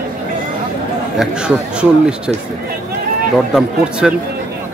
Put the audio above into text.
140 চাইছে, দরদাম করছেন।